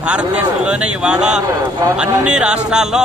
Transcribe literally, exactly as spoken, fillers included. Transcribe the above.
భారతదేశంలోనే ఇవాళ అన్ని రాష్ట్రాల్లో.